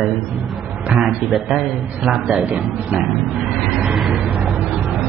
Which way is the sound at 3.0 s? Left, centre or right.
Centre.